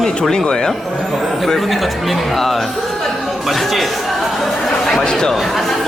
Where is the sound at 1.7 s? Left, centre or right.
Centre.